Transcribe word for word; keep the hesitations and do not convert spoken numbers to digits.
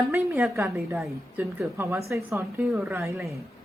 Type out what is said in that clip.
ไม่มีอาการใด ๆ จนเกิดภาวะแทรกซ้อนที่ร้ายแรง